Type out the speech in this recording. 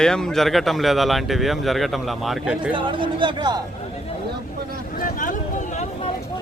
ఏం జరగటం లేదు, అలాంటివి ఏం జరగటం లే మార్కెట్.